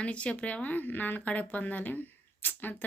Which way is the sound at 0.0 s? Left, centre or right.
Left.